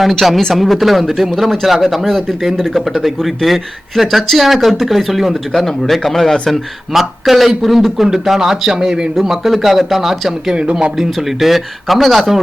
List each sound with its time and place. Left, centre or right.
0.0 s speech: centre
1.6 s speech: centre
2.6 s speech: centre
2.8 s speech: centre
8.0 s speech: centre
10.5 s speech: right
11.0 s speech: centre